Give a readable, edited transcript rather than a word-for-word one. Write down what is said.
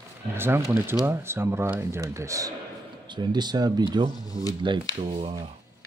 Minasan, konnichiwa, Samurai Engineer desu. So in this video, we would like to